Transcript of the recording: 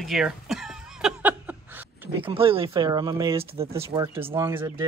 Gear. To be completely fair, I'm amazed that this worked as long as it did.